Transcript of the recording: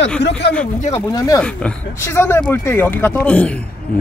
그렇게 하면 문제가 뭐냐면 시선을 볼 때 여기가 떨어져요.